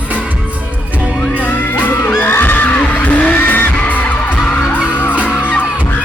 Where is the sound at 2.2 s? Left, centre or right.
Left.